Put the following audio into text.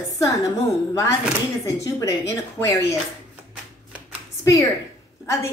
The sun, the moon, rising, Venus, and Jupiter in Aquarius. Spirit of the